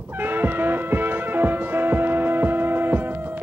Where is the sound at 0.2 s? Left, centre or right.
Right.